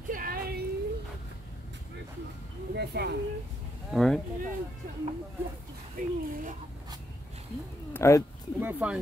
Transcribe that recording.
All right.